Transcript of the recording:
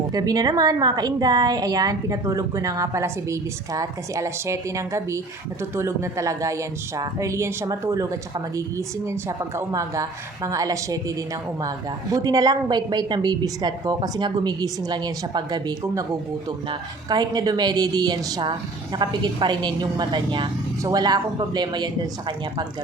Gabi na naman mga kainday, ayan, pinatulog ko na nga pala si Baby Scott kasi alas 7 ng gabi, natutulog na talaga yan siya. Early yan siya matulog at saka magigising yan siya pagka umaga, mga alas 7 din ng umaga. Buti na lang ang bait-bait ng Baby Scott ko kasi nga gumigising lang yan siya paggabi kung nagugutom na. Kahit nga dumedede yan siya, nakapikit pa rin yan yung mata niya. So wala akong problema yan dun sa kanya paggabi.